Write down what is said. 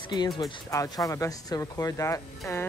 Skiing, which I'll try my best to record that.